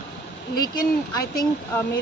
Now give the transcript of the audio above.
लेकिन I think मेरे।